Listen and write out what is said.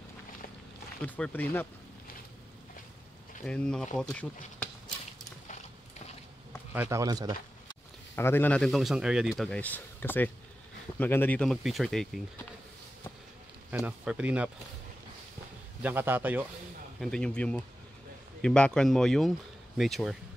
Good for prenup. And mga photoshoot. Pakita ko lang sana. Akatin lang natin tong isang area dito, guys. Kasi maganda dito mag picture taking. Ano, for prenup. Diyan ka tatayo. And then yung view mo. Yung background mo, yung nature.